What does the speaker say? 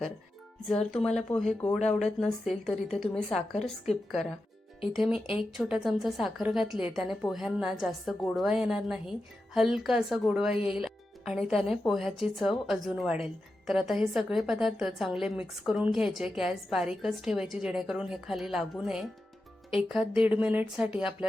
जर तुम्हाला पोहे गोड आवडत नसतील तर इथे तुम्ही साखर स्किप करा. इथे मी एक छोटा चमचा साखर घातली, त्याने पोह्यांना जास्त गोडवा येणार नाही, हलका असा गोडवा येईल आणि त्याने पोह्याची चव अजून वाढेल. तर आता हे सगळे पदार्थ चांगले मिक्स करून घ्यायचे. गॅस बारीकच ठेवायची जेणेकरून हे खाली लागू नये. एखाद दीड मिनिटसाठी आपल्याला.